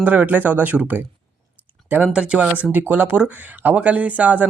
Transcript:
दर भेटले 1400 रुपये. त्यानंतरची बाजार समिती कोल्हापूर, आवक आलेली 6,000.